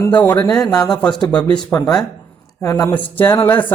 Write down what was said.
அந்த உடனே நான் தான் ஃபஸ்ட்டு பப்ளிஷ் பண்ணுறேன். நம்ம சேனலை.